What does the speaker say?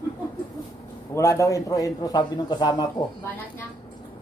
Wala daw intro-intro sabi nung kasama ko. Banat niya.